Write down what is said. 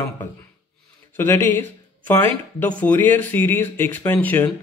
Example. So that is, find the Fourier series expansion.